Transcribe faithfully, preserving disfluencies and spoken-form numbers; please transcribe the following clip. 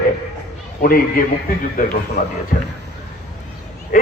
উনি গিয়ে মুক্তিযুদ্ধের ঘোষণা দিয়েছেন।